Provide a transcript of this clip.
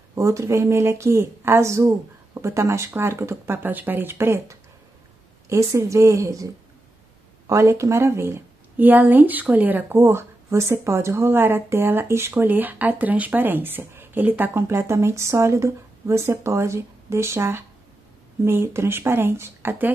Outro vermelho aqui, azul. Vou botar mais claro que eu tô com papel de parede preto. Esse verde, olha que maravilha. E além de escolher a cor, você pode rolar a tela e escolher a transparência. Ele tá completamente sólido, você pode deixar meio transparente até